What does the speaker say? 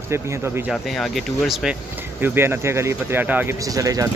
भी हैं तो अभी जाते हैं आगे टूर्स पे, यूबिया नथिया गली पतरियाटा आगे पीछे चले जाते।